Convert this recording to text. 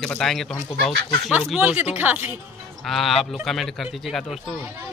बताएंगे तो हमको बहुत खुशी होगी दोस्तों। हाँ, आप लोग कमेंट कर दीजिएगा दोस्तों।